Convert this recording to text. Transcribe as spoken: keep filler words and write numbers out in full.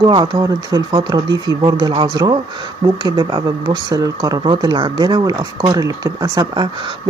عطارد في الفترة دي في برج العذراء ممكن نبقى بنبص للقرارات اللي عندنا والأفكار اللي بتبقى سابقة.